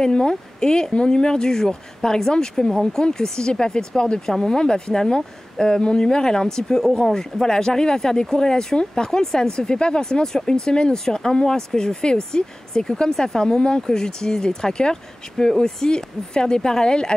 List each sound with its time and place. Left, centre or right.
0.0 s speech: centre